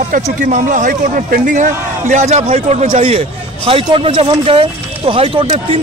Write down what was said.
आपका चूंकि मामला हाई कोर्ट में पेंडिंग है, लिहाजा आप हाई कोर्ट में जाइए। हाई कोर्ट में जब हम गए तो हाई कोर्ट ने 3